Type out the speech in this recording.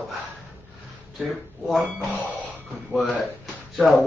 2, 1. Oh, good work. So.